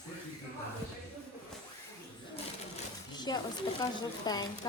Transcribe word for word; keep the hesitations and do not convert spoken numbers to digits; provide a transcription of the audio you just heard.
Ще ось така жовтенька.